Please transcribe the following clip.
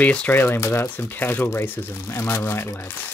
Be Australian without some casual racism, am I right, lads?